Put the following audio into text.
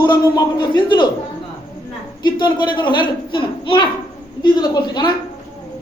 গৌরাঙ্গ মহাপ্রভু চিনছিল? কীর্তন করে করে মা দিয়ে দিল কলসি কানা।